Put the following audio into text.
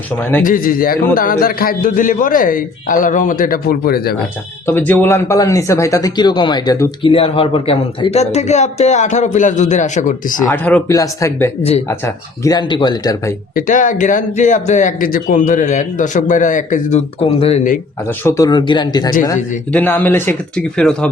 সময় নাকি? জি জি জি, এখন দানাদার খাদ্য দিলে পরে আল্লাহর রহমতে এটা ফুল পড়ে যাবে। আচ্ছা, তবে যে উলান পালান নিচে ভাই, তাতে কিরকম আইডিয়া, দুধ ক্লিয়ার হওয়ার পর কেমন থাকবে? এটার থেকে আপনি 18 প্লাস দুধের আশা করতেছি। 18 প্লাস থাকবে? জি। আচ্ছা, গ্যারান্টি কয় লিটার ভাই? এটা গ্যারান্টি আপনি 1 কেজি কম ধরে নেন, দর্শক ভাইরা 1 কেজি দুধ কম ধরে নেই। আচ্ছা, 17 গ্যারান্টি থাকবে না? জি। যদি না মেলে সেক্ষেত্রে কি ফেরত হবে?